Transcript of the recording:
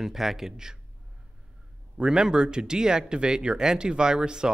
Package. Remember to deactivate your antivirus software.